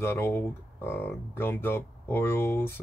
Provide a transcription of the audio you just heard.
That old gummed up oils.